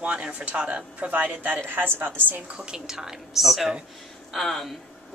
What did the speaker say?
Want in a frittata, provided that it has about the same cooking time. Okay. So,